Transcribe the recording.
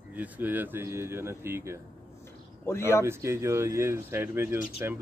जिसकी वजह से ये जो है ना ठीक है। और ये आप इसके जो ये साइड पे जो स्टैम्प।